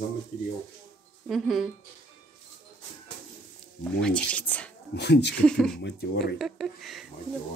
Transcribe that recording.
Заматерел. Угу. Матерится. Монечка, ты матерый. Матерый.